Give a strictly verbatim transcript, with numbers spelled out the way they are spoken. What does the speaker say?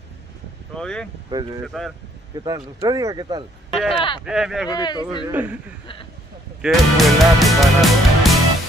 ¿Todo bien? Pues, ¿Qué tal? ¿Qué tal? Usted diga qué tal. Bien, bien, bien, Julito, muy bien. Qué vuelazo, pana.